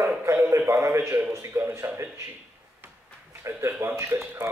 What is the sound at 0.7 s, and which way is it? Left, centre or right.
Speech, right.